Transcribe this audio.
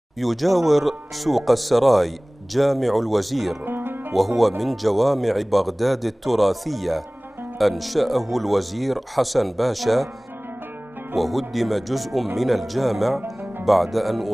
يجاور سوق السراي جامع الوزير، وهو من جوامع بغداد التراثية، أنشأه الوزير حسن باشا، وهدم جزء من الجامع بعد أن.